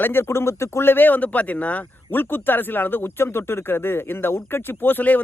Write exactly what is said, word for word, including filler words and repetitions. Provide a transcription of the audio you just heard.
கலைஞர் குடும்பத்துக்குள்ளவே வந்து பார்த்தீங்கன்னா உள்குத்து அரசியலானது உச்சம் தொட்டு இருக்கிறது. இந்த உட்கட்சி பூசலே.